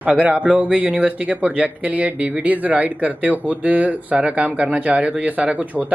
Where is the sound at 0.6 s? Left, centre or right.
Right.